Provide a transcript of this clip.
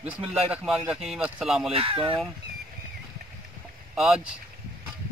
बिस्मिल्लाहिर्रहमानिर्रहीम, अस्सलाम वालेकुम। आज।